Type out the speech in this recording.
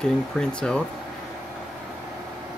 Getting prints out.